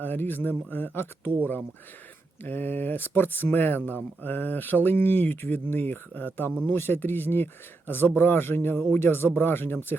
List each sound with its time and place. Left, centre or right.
0.0 s speech: left
2.4 s speech: left